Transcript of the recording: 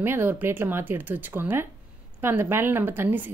அதை ஒரு பிளேட்டில் மாற்றி எடுத்து வச்சுக்கோங்க. இப்போ அந்த பேனில் நம்ம தண்ணி.